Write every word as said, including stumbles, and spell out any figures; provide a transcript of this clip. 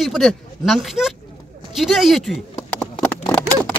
Pada nang knyot. Jide ye cui.